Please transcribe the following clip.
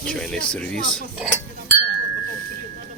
Чайний сервіс.